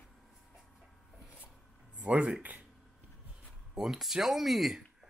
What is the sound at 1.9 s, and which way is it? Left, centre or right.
Speech, right.